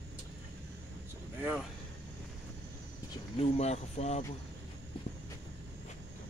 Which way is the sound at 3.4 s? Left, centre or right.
Left.